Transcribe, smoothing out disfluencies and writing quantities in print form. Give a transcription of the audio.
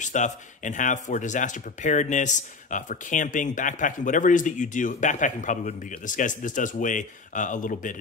Stuff and have for disaster preparedness, for camping, backpacking, whatever it is that you do. Backpacking probably wouldn't be good. This does weigh a little bit.